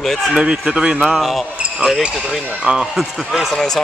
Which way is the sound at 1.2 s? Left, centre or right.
Centre.